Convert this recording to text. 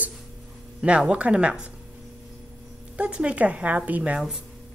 Now, what kind of mouth? Let's make a happy mouth.